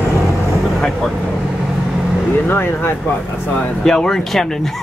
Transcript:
I'm in Hyde Park though. You're not in Hyde Park. I saw it. Yeah, we're in Camden.